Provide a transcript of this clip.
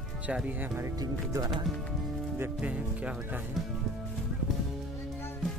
जारी है हमारी टीम के द्वारा, देखते हैं क्या होता है।